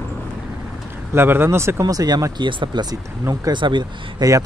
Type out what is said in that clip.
La verdad no sé cómo se llama aquí esta placita. Nunca he sabido. Ella.